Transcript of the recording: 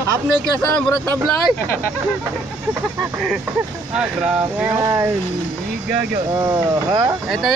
Hapnay kaya sa murag tablay. Ah, grabe oh. Ay. Iga gyud. Oh, ha? Ito.